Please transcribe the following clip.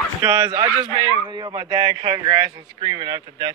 Guys, I just made a video of my dad cutting grass and screaming after death.